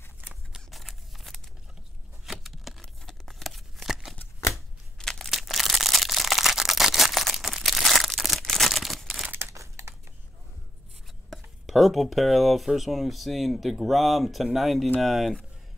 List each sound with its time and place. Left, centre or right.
0.7 s scissors: centre
2.2 s a sound: centre
4.9 s crumpling: centre
5.3 s crushing: centre
8.4 s a sound: centre
9.5 s crumpling: right
11.2 s speech: centre